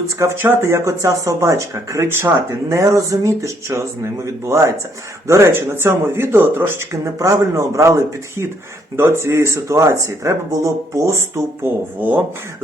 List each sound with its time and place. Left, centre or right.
0.2 s speech: right
11.9 s speech: right